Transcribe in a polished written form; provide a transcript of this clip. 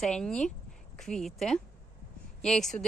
Ценні квіти. Я їх сюди.